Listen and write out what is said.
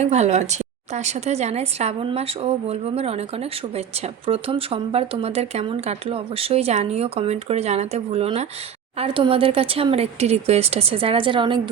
ভালো আছি। তার সাথে জানাই শ্রাবণ মাস ও বোলবমের অনেক অনেক শুভেচ্ছা। প্রথম সোমবার তোমাদের কেমন কাটলো অবশ্যই জানিও, কমেন্ট করে জানাতে ভুলো না। আর তোমাদের কাছে আমার একটি রিকোয়েস্ট আছে, যারা যারা অনেক।